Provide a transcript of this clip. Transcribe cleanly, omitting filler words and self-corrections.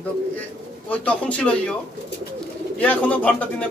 ওই তখন ছিল ইও, এ এখনো ঘন্টা দিনে।